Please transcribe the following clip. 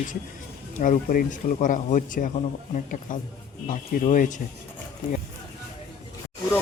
আর উপরে ইনস্টল করা হচ্ছে, এখনও অনেকটা কাজ বাকি রয়েছে। ঠিক আছে। পুরো।